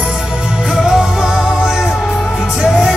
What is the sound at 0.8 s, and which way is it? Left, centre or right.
Music, centre.